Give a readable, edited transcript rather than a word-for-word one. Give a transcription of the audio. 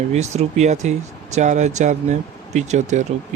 20 રૂપિયાથી 4075 રૂપિયા.